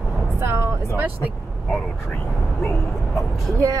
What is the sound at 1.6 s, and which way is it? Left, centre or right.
Speech, centre.